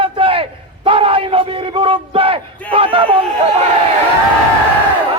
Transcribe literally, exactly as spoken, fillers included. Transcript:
তারাই নবীর বিরুদ্ধে কথা বলতে পারে।